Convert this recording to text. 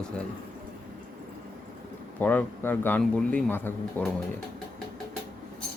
বসে আছে। পড়ার আর গান বললেই মাথা খুব গরম হয়ে যায়।